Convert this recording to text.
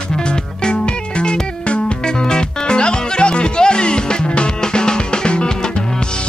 Onyango Kiriok Migori.